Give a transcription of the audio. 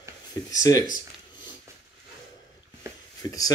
56, 57.